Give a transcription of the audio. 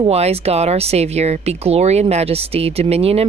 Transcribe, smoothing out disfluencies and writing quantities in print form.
Wise God our Savior, be glory and majesty, dominion and